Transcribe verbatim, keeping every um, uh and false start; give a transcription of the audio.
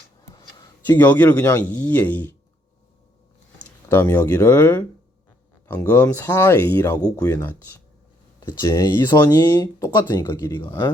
즉 여기를 그냥 이 에이, 그 다음에 여기를 방금 사 에이라고 구해놨지. 됐지? 이 선이 똑같으니까 길이가.